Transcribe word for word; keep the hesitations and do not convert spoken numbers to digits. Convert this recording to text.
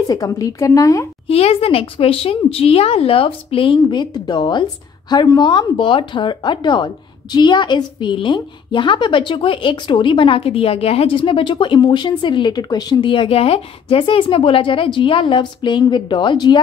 इसे कंप्लीट करना है। Here is the next question. Jia loves playing with dolls. Her mom bought her a doll. Jia is feeling. यहाँ पे बच्चों को एक स्टोरी बना के दिया गया है जिसमें बच्चों को इमोशन से रिलेटेड क्वेश्चन दिया गया है। जैसे इसमें बोला जा रहा है Jia loves playing with doll. Jia.